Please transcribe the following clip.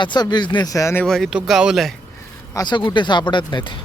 असा बिझनेस आहे आणि भाई तो गावला आहे, असं कुठे सापडत नाहीत.